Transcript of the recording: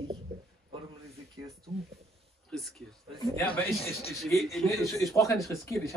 Warum riskierst du? Riskiert. Ja, aber ich brauche ja nicht riskieren. Ich